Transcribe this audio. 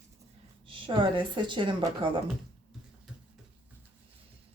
Şöyle seçelim bakalım.